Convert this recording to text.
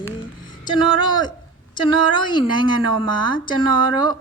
ကျွန်တော်တို့၏နိုင်ငံတော်မှာကျွန်တော်တို့။